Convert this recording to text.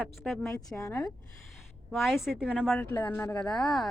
Subscribe my channel. Voice అయితే వినబడట్లేదు అన్నారు కదా.